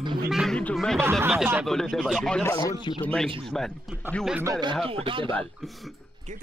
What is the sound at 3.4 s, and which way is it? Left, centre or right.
Speech, centre.